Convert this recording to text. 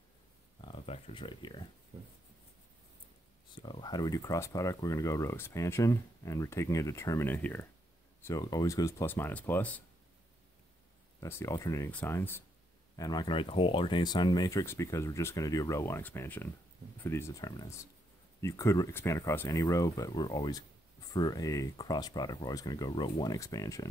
vectors right here. So how do we do cross product? We're going to go row expansion, and we're taking a determinant here. So it always goes plus minus plus. That's the alternating signs. And I'm not going to write the whole alternating sign matrix because we're just going to do a row one expansion for these determinants. You could expand across any row, but we're always, for a cross product, we're always going to go row one expansion.